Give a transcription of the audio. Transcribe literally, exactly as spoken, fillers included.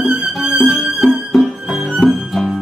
(no speech)